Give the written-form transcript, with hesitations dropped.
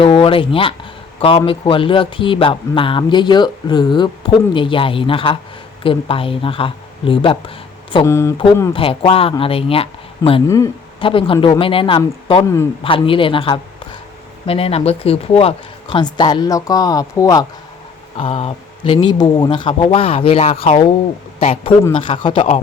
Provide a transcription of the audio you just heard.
อะไรอย่างเงี้ยก็ไม่ควรเลือกที่แบบหนามเยอะๆหรือพุ่มใหญ่ ๆนะคะ เกินไปนะคะ หรือแบบทรงพุ่มแผ่กว้างอะไรเงี้ยเหมือนถ้าเป็นคอนโดไม่แนะนำต้นพันธุ์นี้เลยนะคะ ไม่แนะนำก็คือพวกคอนสแตนต์แล้วก็พวก เรนนี่บูนะคะ เพราะว่าเวลาเขาแตกพุ่มนะคะเขาจะออก